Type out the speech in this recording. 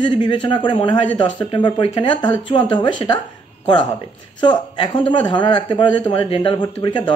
যদি বিবেচনা করে মনে হয় যে 10 সেপ্টেম্বর পরীক্ষা নেওয়া, তাহলে চূড়ান্তভাবে সেটা করা হবে। সো এখন তোমরা ধারণা রাখতে পারো যে তোমাদের ডেন্টাল ভর্তি পরীক্ষা 10